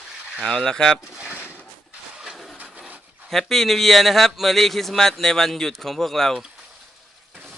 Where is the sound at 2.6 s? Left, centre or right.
Centre.